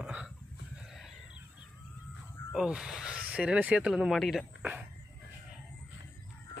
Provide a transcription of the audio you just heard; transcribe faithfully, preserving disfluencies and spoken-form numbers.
ஓ, சரியான சேத்துல வந்து மாட்டிக்கிட்டேன்.